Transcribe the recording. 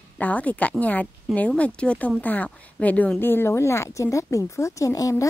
Đó thì cả nhà nếu mà chưa thông thạo về đường đi lối lại trên đất Bình Phước trên em đó.